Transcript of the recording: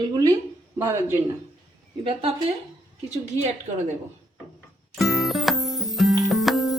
এগুলি ভাজার জন্য। এবার তাতে কিছু ঘি অ্যাড করে দেব।